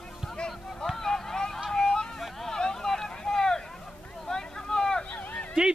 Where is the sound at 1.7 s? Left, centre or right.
Left.